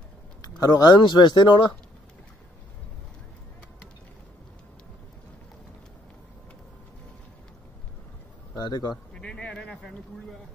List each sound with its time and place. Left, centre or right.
0.4 s speech: left
8.5 s a man's voice: left
9.1 s a sound: centre